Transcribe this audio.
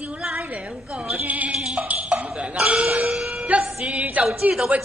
少奶兩個啫。咁就係啱晒啦，一試就知道佢。